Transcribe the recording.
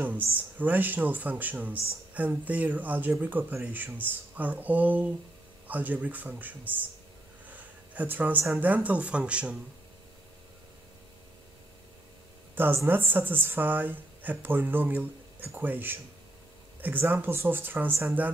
Rational functions and their algebraic operations are all algebraic functions. A transcendental function does not satisfy a polynomial equation. Examples of transcendental